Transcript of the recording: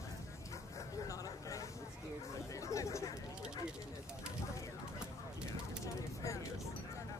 You're not okay. It scared me.